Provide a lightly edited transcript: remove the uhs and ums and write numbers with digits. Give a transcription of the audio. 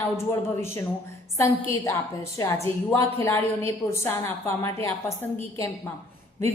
ઉજ્જવળ ભવિષ્યનો સંકેત આપે છે. આજે યુવા ખેલાડીઓને પ્રોત્સાહન આપવા માટે આ પસંદગી કેમ્પમાં.